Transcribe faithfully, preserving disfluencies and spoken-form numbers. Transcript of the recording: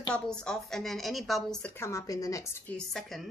Bubbles off, and then any bubbles that come up in the next few seconds.